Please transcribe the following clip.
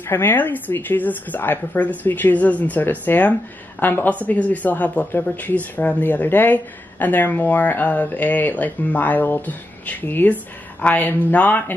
Primarily sweet cheeses because I prefer the sweet cheeses and so does Sam, but also because we still have leftover cheese from the other day and they're more of a like mild cheese. I am not an